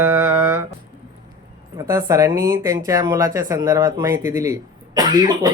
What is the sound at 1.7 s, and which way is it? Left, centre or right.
Speech, centre.